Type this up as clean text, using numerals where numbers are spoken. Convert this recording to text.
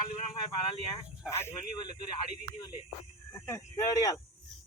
ভাই পালালি, হ্যাঁ, আর ধনী বলে তোর আড়ি দিছি বলে। গেল।